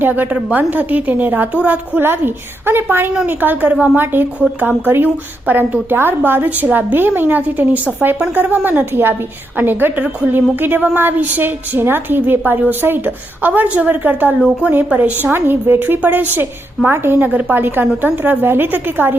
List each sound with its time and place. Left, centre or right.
0.0 s a woman's voice: right
2.0 s a woman's voice: right
4.0 s a woman's voice: right
13.5 s a woman's voice: right